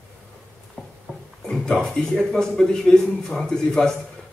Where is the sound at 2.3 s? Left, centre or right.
Centre.